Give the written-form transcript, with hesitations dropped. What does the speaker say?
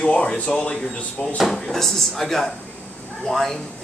You are. It's all at your disposal here. I got wine.